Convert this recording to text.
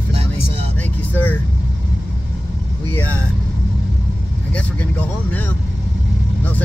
Thank you, sir. I guess we're gonna go home now. No.